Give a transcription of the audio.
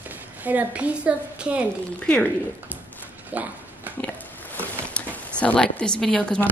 And a piece of candy. Period. Yeah. Yeah. So like this video because my